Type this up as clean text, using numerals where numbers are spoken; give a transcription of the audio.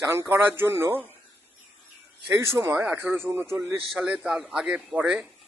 চান করার জন্য সেই সময় 1839 সালে, তার আগে পরে।